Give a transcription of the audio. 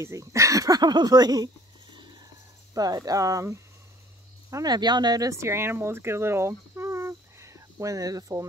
Probably. But I don't know, have y'all noticed your animals get a little when there's a full